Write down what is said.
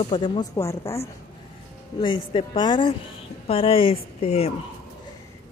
Lo podemos guardar para.